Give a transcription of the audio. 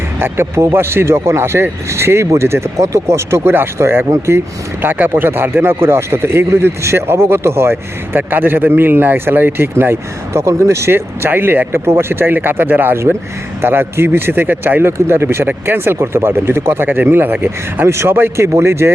একটা প্রবাসী যখন আসে সেই বোঝে যে কত কষ্ট করে আসতে হয় এবং কি টাকা পয়সা ধার দেনা করে আসতে হয়। তো এইগুলো যদি সে অবগত হয়, তার কাজের সাথে মিল নাই, স্যালারি ঠিক নাই, তখন কিন্তু সে চাইলে, একটা প্রবাসী চাইলে কাতার যারা আসবেন তারা কিউবিসি থেকে চাইলেও কিন্তু একটা বিষয়টা ক্যান্সেল করতে পারবেন যদি কথা কাজে মিল না থাকে। আমি সবাইকে বলি যে।